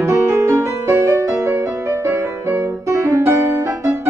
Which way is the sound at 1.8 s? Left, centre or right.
Right.